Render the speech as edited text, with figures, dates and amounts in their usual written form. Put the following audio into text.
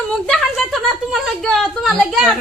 মুখ দেখান যাইতো না তোমার লাগে, তোমার লাগে।